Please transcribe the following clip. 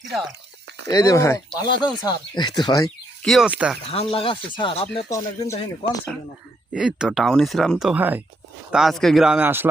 এই যে ভাই। ভালো আছেন স্যার? এই তো ভাই, কি অবস্থা? ধান লাগাচ্ছে স্যার, আপনি তো অনেকদিন দেখেনি, কোন ছিলেন আপনি? এই তো টাউনে ছিলাম তো ভাই, তা আজকে গ্রামে আসলাম।